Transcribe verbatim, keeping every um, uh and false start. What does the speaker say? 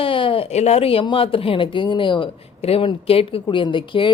எல்லாரும் ஏமாத்துற எனக்குன்னு இறைவன் கேட்கக்கூடிய அந்த கேள்வி.